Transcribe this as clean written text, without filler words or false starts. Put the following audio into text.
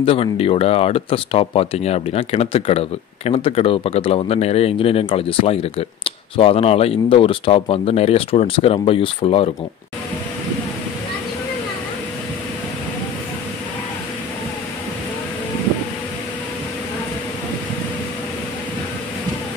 இந்த வண்டியோட அடுத்த ஸ்டாப் பார்த்தீங்க அப்படின்னா கிணத்துக்கடவு. கிணத்துக்கடவு பக்கத்தில் வந்து நிறைய இன்ஜினியரிங் காலேஜஸ்லாம் இருக்குது. ஸோ அதனால் இந்த ஒரு ஸ்டாப் வந்து நிறைய ஸ்டூடெண்ட்ஸ்க்கு ரொம்ப யூஸ்ஃபுல்லாக இருக்கும்.